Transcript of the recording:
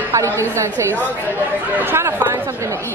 How do you think it's gonna taste? I'm trying to find something to eat.